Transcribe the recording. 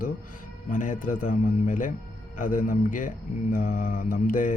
ಮನೆ ಹತ್ರ ತಗೊಂಬಂದ್ಮೇಲೆ ಅದು ನಮಗೆ ನಮ್ಮದೇ.